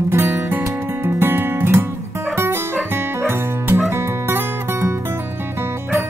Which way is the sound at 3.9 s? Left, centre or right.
Right.